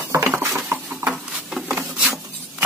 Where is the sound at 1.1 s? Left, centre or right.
Centre.